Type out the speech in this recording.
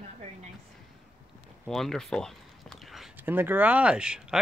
Not very nice. Wonderful. In the garage.